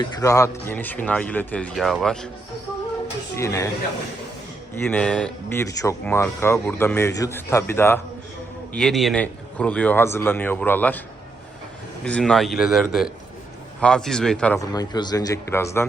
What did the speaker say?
Rahat geniş bir nargile tezgahı var. Yine birçok marka burada mevcut. Tabi daha yeni yeni kuruluyor, hazırlanıyor buralar. Bizim nargileler de Hafiz Bey tarafından közlenecek birazdan.